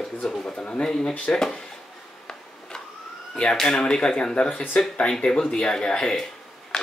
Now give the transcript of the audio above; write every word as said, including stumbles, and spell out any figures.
करके ज़रूर बताना। नहीं, नेक्स्ट है कैप्टन अमेरिका के अंदर सिर्फ टाइम टेबल दिया गया है।